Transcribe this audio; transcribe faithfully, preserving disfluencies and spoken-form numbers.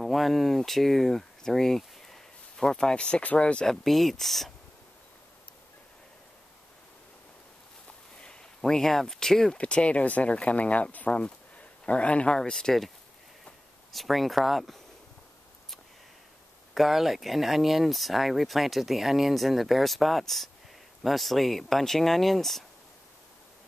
One, two, three, four, five, six rows of beets. We have two potatoes that are coming up from our unharvested spring crop. Garlic and onions. I replanted the onions in the bare spots, mostly bunching onions.